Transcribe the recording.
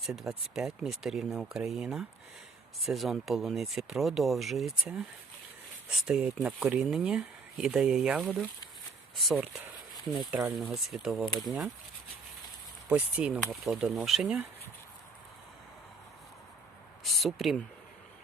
25, місто Рівне, Україна. Сезон полуниці продовжується. Стоять на вкоріненні і дає ягоду. Сорт нейтрального світового дня, постійного плодоношення. Супрім.